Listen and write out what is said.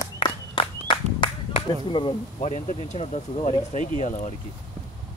వాడు ఎంత టెన్షన్ అవుతుందో చూడు, వాడికి స్ట్రైక్ ఇవ్వాలి వాడికి.